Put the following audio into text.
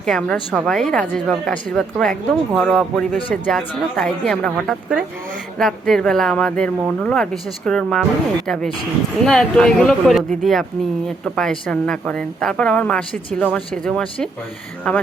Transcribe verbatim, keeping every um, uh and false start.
আমরা সবাই রাজেশবাবুকে আশীর্বাদ করবো। একদম ঘরোয়া পরিবেশে যা ছিল তাই দিয়ে আমরা হঠাৎ করে রাত্রের বেলা আমাদের মন হলো, আর বিশেষ করে ওর মামি এটা বেশি না একটু এগুলো করে দিদি আপনি একটু পায়েস রান্না করেন। তারপর আমার মাসি ছিল, আমার সেজো মাসি, আমার।